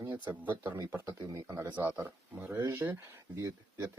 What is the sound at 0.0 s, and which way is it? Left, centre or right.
Speech, right.